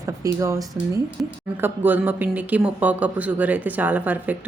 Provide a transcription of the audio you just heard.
ఫ్లఫీగా వస్తుంది. 1 కప్ గోధుమ పిండికి 3/4 కప్పు షుగర్ అయితే చాలా పర్ఫెక్ట్.